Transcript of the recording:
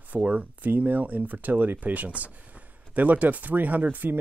for female infertility patients. They looked at 300 female